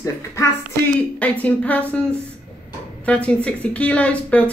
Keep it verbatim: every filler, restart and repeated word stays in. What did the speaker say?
Lift capacity, eighteen persons, thirteen sixty kilos, built.